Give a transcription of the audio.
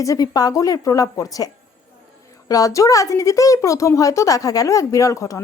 BJP পাগলের প্রলাপ করছে। রাজ্য রাজনীতিতে এই প্রথম হয়তো দেখা গেল এক বিরল ঘটনা।